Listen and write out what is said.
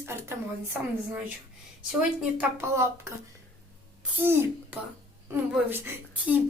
Артемон, сам не знаю що. Сьогодні та палапка. Типа, ну вибачте, типа.